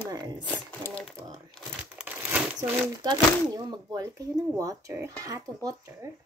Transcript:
Ganun po. So, ang gagawin nyo, mag-boil kayo ng water, hot water.